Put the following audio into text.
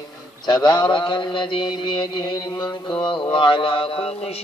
تبارك الذي بيده الملك وهو على كل.